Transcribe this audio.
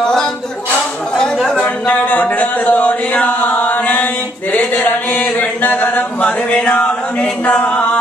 கொண்டெடுத்து தோடினானை திரிதிரணி விண்ணகரம் மறுவினாலும் நின்றான்.